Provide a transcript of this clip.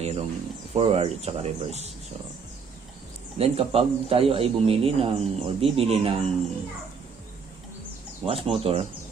Mayroong forward at saka reverse. So, then kapag tayo ay bumili ng or bibili ng wash motor,